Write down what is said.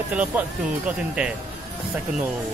Teleport to Golden Day, Sakuno.